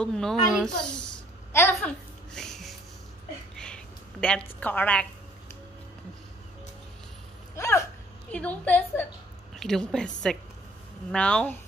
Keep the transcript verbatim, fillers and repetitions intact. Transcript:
Nose. Elephant. That's correct. Hidung pesek. Hidung pesek. Now.